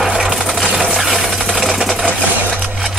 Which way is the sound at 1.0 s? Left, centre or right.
Centre.